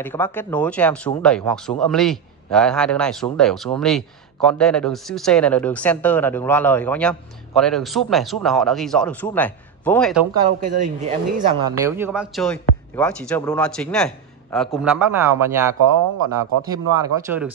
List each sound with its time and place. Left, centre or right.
0.0 s a man's voice: centre
10.6 s speech: right
11.6 s a man's voice: centre